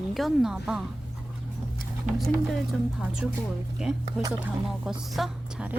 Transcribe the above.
옮겼나 봐. 동생들 좀 봐주고 올게. 벌써 다 먹었어? 잘했.